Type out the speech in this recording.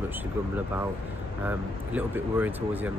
Much to grumble about. A little bit worried towards the end.